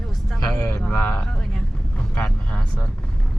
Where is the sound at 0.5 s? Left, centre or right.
Left.